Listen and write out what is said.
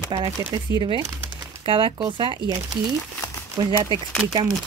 Para qué te sirve cada cosa, y aquí pues ya te explica mucho.